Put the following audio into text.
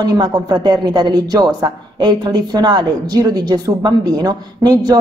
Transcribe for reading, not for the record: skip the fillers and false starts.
Confraternita religiosa e il tradizionale Giro di Gesù Bambino nei giorni.